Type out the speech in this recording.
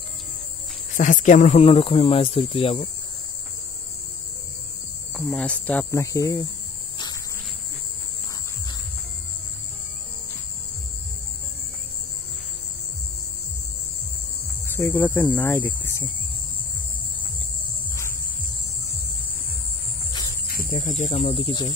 আজকে আমরা অন্যরকমের মাছ ধরতে যাব। মাছটা আপনাকে এগুলোতে নাই দেখতেছি, দেখা যাক আমরা ওদিকে যাই।